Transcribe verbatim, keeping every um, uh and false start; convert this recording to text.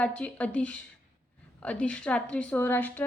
अधि अधिष्ठात्री सौराष्ट्र.